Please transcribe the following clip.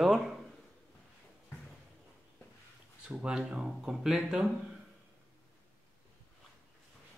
Su baño completo.